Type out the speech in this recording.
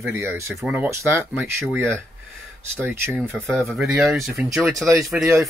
Videos. So if you want to watch that, make sure you stay tuned for further videos. If you enjoyed today's video,